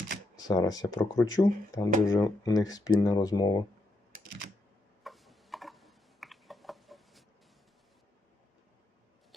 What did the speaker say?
Зараз я прокручу, там де вже у них спільна розмова.